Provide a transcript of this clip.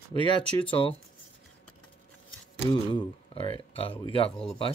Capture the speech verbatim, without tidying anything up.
We got Chewtle. Ooh, ooh. All right. Uh, we got Vullaby.